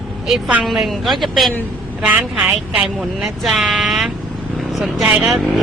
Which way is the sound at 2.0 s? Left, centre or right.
Centre.